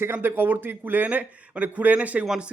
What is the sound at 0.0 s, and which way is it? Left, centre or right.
Speech, right.